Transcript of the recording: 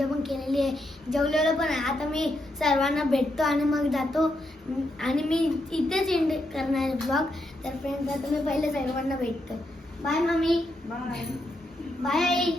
पण केलेली आहे, जेवलेलं पण आहे. आता मी सर्वांना भेटतो आणि मग जातो आणि मी इथेच एंड करणार आहे ब्लॉग. तर फ्रेंड्स, आता मी पहिले सर्वांना भेटतो. बाय मामी. बाय. बाय आई.